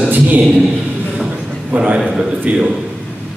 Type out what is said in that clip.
17 when I entered the field.